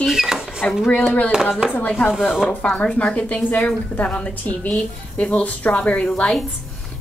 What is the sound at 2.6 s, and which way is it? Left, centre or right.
A woman's voice, left.